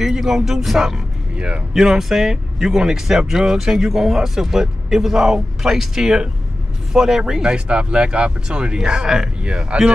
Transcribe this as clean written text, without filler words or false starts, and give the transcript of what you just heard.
You're gonna do something. Yeah. You know what I'm saying? You're gonna accept drugs and you're gonna hustle. But it was all placed here for that reason. Based off lack of opportunities. Yeah. Yeah. You know